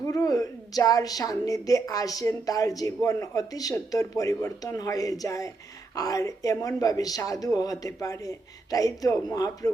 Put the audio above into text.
গুরু যার সান্নিধ্যে আসেন তার জীবন অতি সত্বর পরিবর্তন হয়ে যায়, আর এমনভাবে সাধুও হতে পারে। তাই তো মহাপ্রভু।